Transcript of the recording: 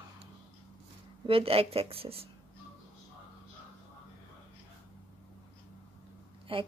with x-axis.